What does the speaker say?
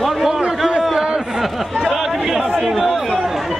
One more kiss, guys. John, can we get a single?